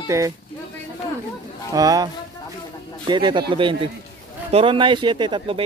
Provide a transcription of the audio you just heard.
Ah. 7, 3, 20. Turon na 7, 3, 20.